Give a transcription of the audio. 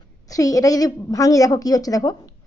Three, এটা যদি ভাঙি দেখো কী হচ্ছে, দেখো।